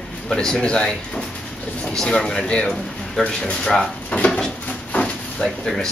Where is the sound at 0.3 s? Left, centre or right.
Centre.